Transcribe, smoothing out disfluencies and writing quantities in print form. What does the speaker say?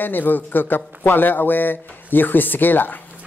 န့ၣ် ပကကွၢ်လၢအဝဲ ယဃ့းစက့လး